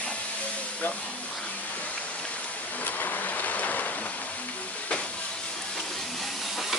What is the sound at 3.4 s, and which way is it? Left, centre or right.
Boat, left.